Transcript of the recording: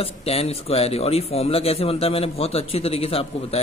Tan square A। और ये formula कैसे बनता है मैंने बहुत अच्छे तरीके से आपको बताया।